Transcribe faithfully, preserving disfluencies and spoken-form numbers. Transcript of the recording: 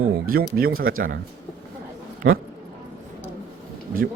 미용 미용사 같지 않아. 어? 미용.